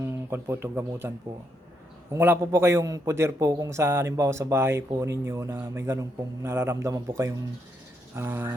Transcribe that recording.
Kung po ito gamutan po. Kung wala po kayong poder po, kung sa halimbawa sa bahay po ninyo na may ganun pong nararamdaman po kayong